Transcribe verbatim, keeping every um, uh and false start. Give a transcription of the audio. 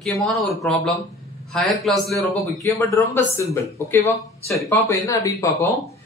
முக்கியமான ஒரு problem, higher கிளாஸ்லயே ரொம்ப முக்கியம், பட் ரொம்ப சிம்பிள். ஓகேவா? சரி பாப்போம் என்ன அப்படின்னு பாப்போம்.